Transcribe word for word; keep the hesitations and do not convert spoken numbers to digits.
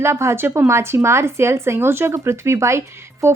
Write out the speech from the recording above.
ભાજપ માછીમાર સેલ સંયોજક પૃથ્વીભાઈ.